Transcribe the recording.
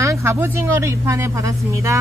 갑오징어를 입판에 받았습니다.